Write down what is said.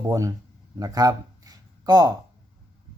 บนนะครับ ก็